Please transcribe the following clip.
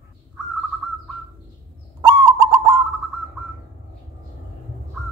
(no speech)